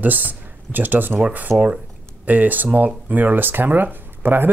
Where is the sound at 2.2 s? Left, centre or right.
Right.